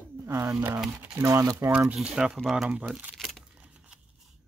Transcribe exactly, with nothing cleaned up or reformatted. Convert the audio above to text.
on um, you know, on the forums and stuff about them, but.